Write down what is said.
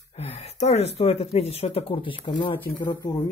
Также стоит отметить, что эта курточка на температуру.